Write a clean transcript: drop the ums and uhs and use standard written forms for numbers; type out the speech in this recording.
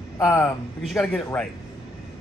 Because you got to get it right.